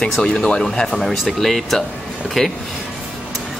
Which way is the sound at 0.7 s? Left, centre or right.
Centre.